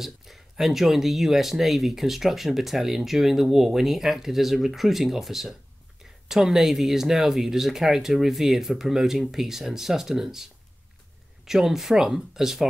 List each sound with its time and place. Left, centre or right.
0.0 s speech: centre